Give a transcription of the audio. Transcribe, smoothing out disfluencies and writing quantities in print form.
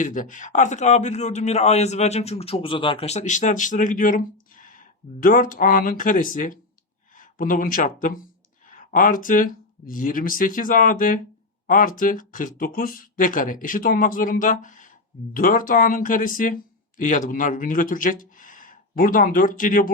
7D. Artık A1 gördüğüm yere A yazı vereceğim çünkü çok uzadı arkadaşlar. İçler dışlara gidiyorum. 4A'nın karesi. Bunda bunu çarptım. Artı 28AD artı 49 D kare eşit olmak zorunda. 4A'nın karesi. İyi, hadi bunlar birbirini götürecek. Buradan 4 geliyor.